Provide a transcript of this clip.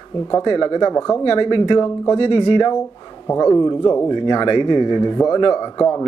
Có thể là người ta bảo không, nhà đấy bình thường, có gì gì đâu. Hoặc là ừ đúng rồi, ui, nhà đấy thì vỡ nợ con.